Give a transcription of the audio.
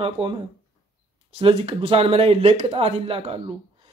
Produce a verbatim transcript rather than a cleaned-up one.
አቆመ። ስለዚህ ቅዱሳን መላእክት ለቅጣት ይላካሉ።